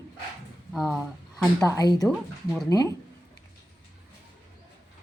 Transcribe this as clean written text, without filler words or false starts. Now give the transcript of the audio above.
ಹಂತ 5, ಮೂರನೇ.